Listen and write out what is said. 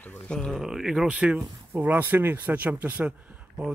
Igrao si u Vlasini, sećam te se.